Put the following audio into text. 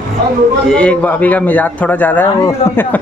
एक भाभी का मिजाज थोड़ा ज़्यादा है वो।